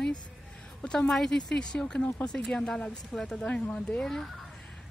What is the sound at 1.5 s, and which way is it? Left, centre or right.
Speech, centre.